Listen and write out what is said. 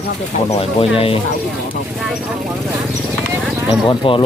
บ่น้อยบ่ใหญ่ ยังบ่ทันพอ